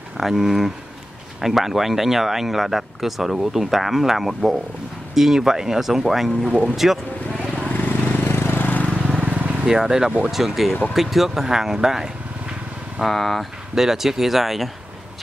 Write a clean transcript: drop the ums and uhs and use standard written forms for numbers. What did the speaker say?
Anh bạn của anh đã nhờ anh là đặt cơ sở đồ gỗ Tùng 8 là một bộ y như vậy nữa, giống của anh như bộ hôm trước. Thì đây là bộ trường kỷ có kích thước hàng đại. Đây là chiếc ghế dài nhé.